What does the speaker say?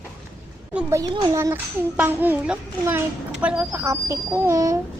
Ano ba yun? Wala na kaming pang-ulam. Pinahit ko pala sa kape ko.